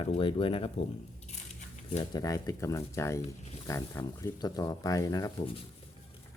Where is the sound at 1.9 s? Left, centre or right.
Centre.